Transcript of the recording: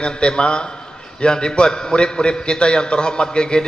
Dengan tema yang dibuat murid-murid kita yang terhormat GGD.